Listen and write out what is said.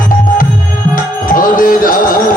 Hare Ram.